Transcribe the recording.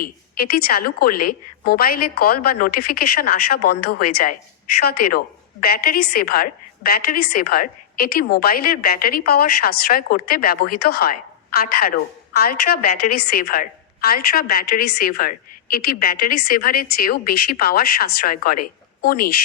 এটি চালু করলে মোবাইলে কল বা নোটিফিকেশন আসা বন্ধ হয়ে যায়। 17, Battery saver. Battery saver, এটি মোবাইলের ব্যাটারি পাওয়ার সাশ্রয় করতে ব্যবহৃত হয়। 18, Ultra battery saver. Ultra battery saver, এটি ব্যাটারি সেভারের চেয়েও বেশি পাওয়ার সাশ্রয় করে। 19।